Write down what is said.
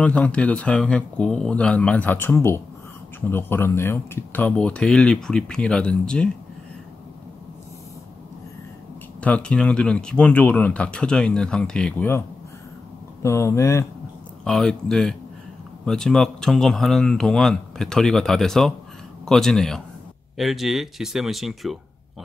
상태에서 사용했고 오늘 한 14,000보 정도 걸었네요. 기타 뭐 daily briefing이라든지 기타 기능들은 기본적으로는 다 켜져 있는 상태이고요. 그 다음에 네, 마지막 점검하는 동안 배터리가 다 돼서 꺼지네요. LG G7 ThinQ.